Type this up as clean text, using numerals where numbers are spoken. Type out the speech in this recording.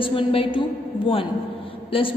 1 by 2 1 plus.